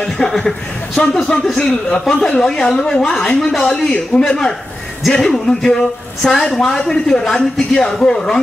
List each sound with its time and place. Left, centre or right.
0.0 s a man's voice: centre